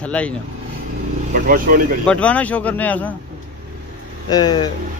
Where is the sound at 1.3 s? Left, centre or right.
Right.